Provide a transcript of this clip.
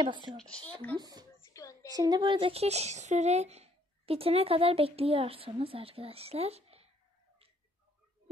Basıyorsunuz. Şimdi buradaki süre bitene kadar bekliyorsunuz arkadaşlar.